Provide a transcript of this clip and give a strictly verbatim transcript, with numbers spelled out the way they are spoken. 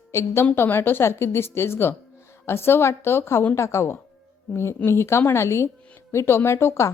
एकदम टोमॅटोसारखी दिसतेस ग, असं वाटतं खाऊन टाकावं. मी मिहिका म्हणाली, मी टोमॅटो का?